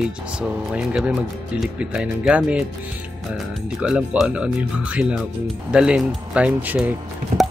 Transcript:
So, ngayong gabi magliligpit tayo ng gamit. Hindi ko alam kung ano-ano yung mga kailangan kong dalhin. Time check.